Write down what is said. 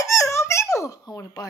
People. I want to buy.